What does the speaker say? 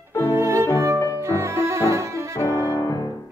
(no speech)